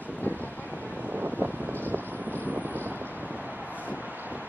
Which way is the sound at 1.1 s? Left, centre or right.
Right.